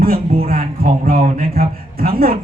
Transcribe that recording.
เมืองโบราณของเรานะครับ ทั้งหมด